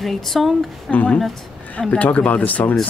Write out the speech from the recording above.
Great song, and why not? We talk about the song in a